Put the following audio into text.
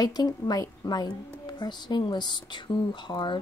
I think my pressing was too hard.